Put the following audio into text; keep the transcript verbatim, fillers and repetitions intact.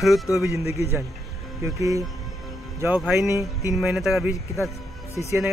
करूँ तो भी ज़िंदगी झंड, क्योंकि जॉब है ही नहीं तीन महीने तक। अभी कितना सी सी एन।